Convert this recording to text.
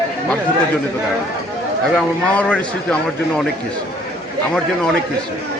বার্ধক্যজনিত কারণে। এবং আমার মামার বাড়ির স্মৃতি আমার জন্য অনেক কিছু, আমার জন্য অনেক কিছু।